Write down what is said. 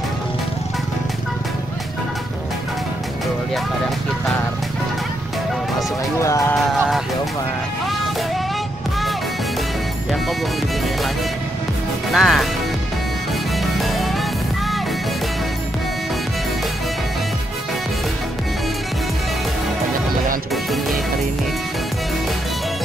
Tuh lihat keadaan sekitar. Masuk gua, Yoman. Ya kok belum dibunyiin lagi. Nah. Pokoknya pemandangan cukup sunyi hari ini.